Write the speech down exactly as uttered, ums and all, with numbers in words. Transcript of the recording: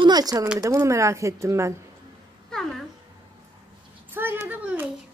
Bunu açalım bir de. Bunu merak ettim ben. Tamam. Sonra da bunu.